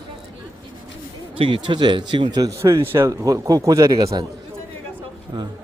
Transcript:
저기 처제 지금 저 소연 씨하고 그 자리 가서 앉. 어.